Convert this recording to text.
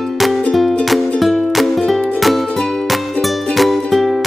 (no speech)